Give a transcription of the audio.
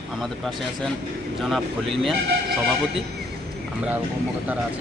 আমাদের পাশে আছেন জনাব খলিল মিয়া, সভাপতি। আমরা কর্মকর্তারা আছে।